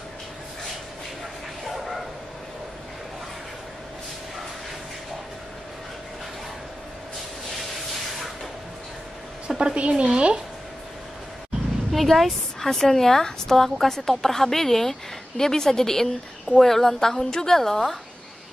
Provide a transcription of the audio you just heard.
Seperti ini. Ini guys, hasilnya setelah aku kasih topper HBD, dia bisa jadiin kue ulang tahun juga loh.